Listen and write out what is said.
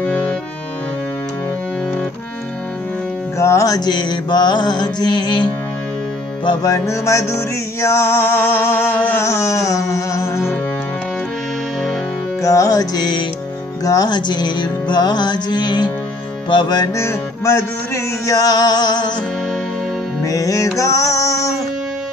गाजे बाजे पवन मधुरिया, गाजे गाजे बाजे पवन मधुरिया, मेघा।